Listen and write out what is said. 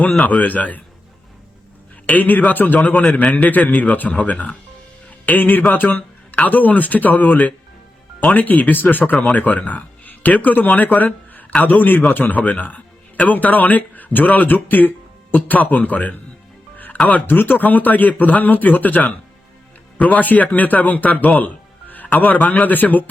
না হয়ে যায়। এই নির্বাচন জনগণের ম্যান্ডেটের নির্বাচন হবে না। এই নির্বাচন আদৌ অনুষ্ঠিত হবে বলে অনেকেই বিশ্লেষকরা মনে করে না। কেউ কেউ তো মনে করেন আদৌ নির্বাচন হবে না এবং তারা অনেক জোরালো যুক্তি উত্থাপন করেন। আবার দ্রুত ক্ষমতায় গিয়ে প্রধানমন্ত্রী হতে চান প্রবাসী এক নেতা এবং তার দল। আবার বাংলাদেশে মুক্তি।